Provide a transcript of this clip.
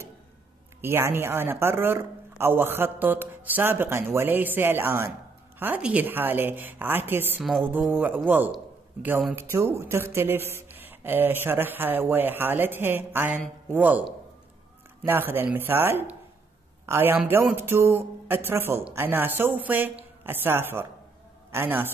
يعني أنا أقرر أو أخطط سابقا وليس الآن. هذه الحالة عكس موضوع will. Going to تختلف شرحها وحالتها عن will. ناخذ المثال: I am going to travel، أنا سوف أسافر. أنا.